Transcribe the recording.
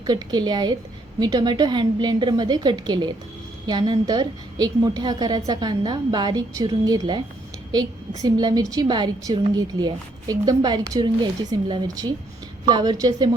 Cut केले आहेत. मी tomato hand ब्लेंडरमध्ये cut केले आहेत. यानंतर एक मोठ्या आकाराचा कांदा बारीक चिरून घेतला आहे. एक सिमला मिरची बारीक चिरून घेतली आहे. एकदम बारीक चिरून घ्यायची सिमला मिरची. फ्लावरचे असे.